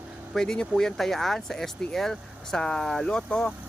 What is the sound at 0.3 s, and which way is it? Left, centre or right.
Speech, centre.